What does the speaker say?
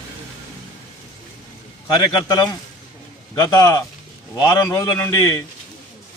కార్యకర్తలం గత వారం రోజుల నుండి.